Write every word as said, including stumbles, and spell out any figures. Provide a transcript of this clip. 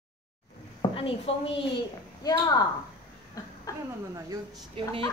啊，你蜂蜜要？ No no no no, you you need.